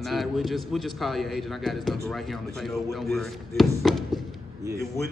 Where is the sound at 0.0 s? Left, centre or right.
Centre.